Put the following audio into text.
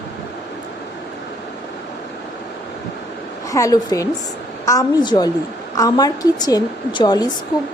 Hello friends, আমি জলি। আমার kitchen জলিস cook.